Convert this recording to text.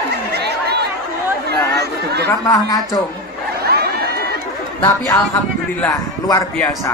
Nah, kudung coklat malah ngacung. Tapi alhamdulillah luar biasa.